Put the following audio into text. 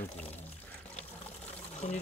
아이고.